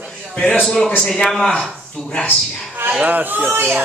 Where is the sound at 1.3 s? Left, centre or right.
Centre.